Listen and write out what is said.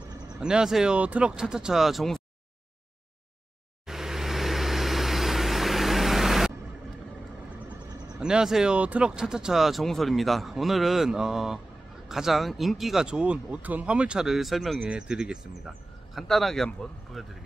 안녕하세요. 트럭 차차차 안녕하세요. 트럭 차차차 정우설입니다. 오늘은 가장 인기가 좋은 5톤 화물차를 설명해 드리겠습니다. 간단하게 한번 보여드리겠습니다.